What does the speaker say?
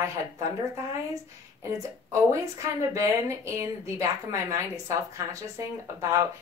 I had Thunderthighs, and it's always kind of been in the back of my mind a self-conscious thing about